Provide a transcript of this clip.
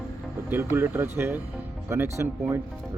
તો કેલ્ક્યુલેટર છે, connection point.